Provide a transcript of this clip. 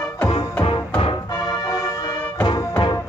(no speech)